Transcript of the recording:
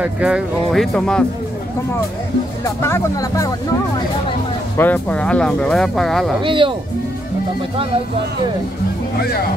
Que ojitos más. Como, ¿la pago o no la pago? No, allá vaya a pagarla, hombre, vaya a pagarla. Ovidio, hasta pagarla ahí.